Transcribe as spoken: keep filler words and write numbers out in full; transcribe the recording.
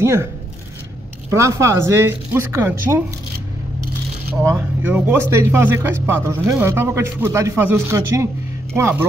Pra fazer os cantinhos, ó, eu gostei de fazer com a espátula, tá vendo? Eu tava com a dificuldade de fazer os cantinhos com a broca.